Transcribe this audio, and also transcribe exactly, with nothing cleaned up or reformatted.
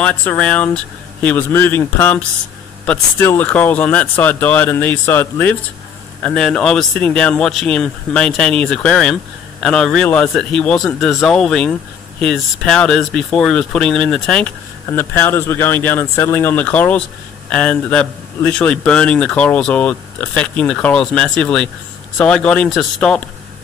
Lights around, he was moving pumps, but still the corals on that side died and these side lived. And then I was sitting down watching him maintaining his aquarium, and I realized that he wasn't dissolving his powders before he was putting them in the tank, and the powders were going down and settling on the corals, and they're literally burning the corals or affecting the corals massively. So I got him to stop.